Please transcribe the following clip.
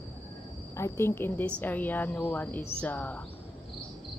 I think in this area no one is.